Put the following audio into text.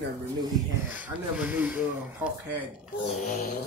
Never knew he had. I never knew Hawk had.